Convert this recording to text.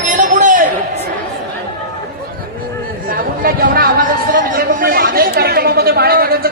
गेलं पुढे. साऊंडला जेवढा आवाज असतो ना मित्रांनो, मी अनेक कार्यक्रमामध्ये बाळादादांचं.